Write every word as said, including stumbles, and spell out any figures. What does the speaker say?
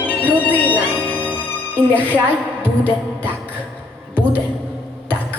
Родина. І нехай буде так. Буде так.